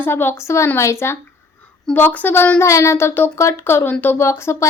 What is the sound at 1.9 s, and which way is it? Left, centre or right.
Speech, left.